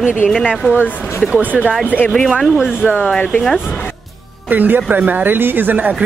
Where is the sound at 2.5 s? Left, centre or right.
Centre.